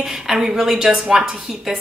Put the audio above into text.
And we really just want to heat this